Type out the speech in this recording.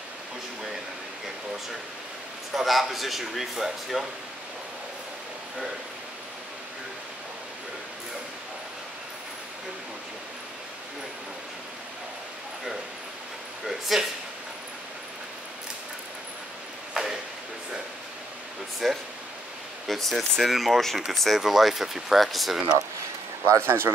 Push away and then they get closer. It's called opposition reflex. Heel. Good. Good. Good. Heel. Good, Mojo. Good, Mojo. Good. Good. Sit. Stay. Good sit. Good sit. Good sit. Sit in motion could save a life if you practice it enough. A lot of times when